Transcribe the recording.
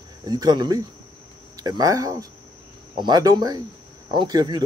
And you come to me at my house, on my domain. I don't care if you're the